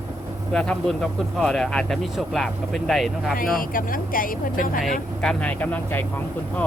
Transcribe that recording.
เพื่อทำบุญกับคุณพ่อเนี่ยอาจจะมีโชคลาภก็เป็นได้เนาะครับ ให้ เนาะ กำลังใจเพิ่น เป็นให้ เนาะค่ะเนาะ การให้กำลังใจของคุณพ่อ